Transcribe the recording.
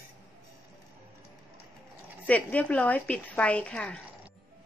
เสร็จเรียบร้อยปิดไฟค่ะ